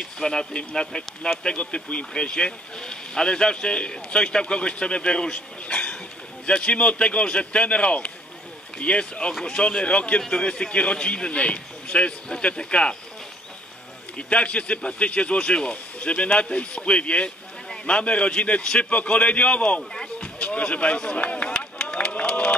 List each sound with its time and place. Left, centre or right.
0.0 s speech: centre
14.1 s speech: left
18.9 s speech: left
21.8 s a sound: left